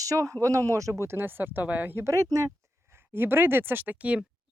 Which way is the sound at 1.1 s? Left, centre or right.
Right.